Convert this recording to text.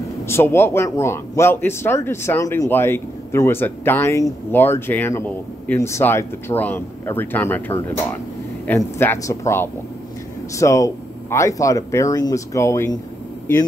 So what went wrong? Well, it started sounding like there was a dying large animal inside the drum every time I turned it on. And that's a problem. So I thought a bearing was going in.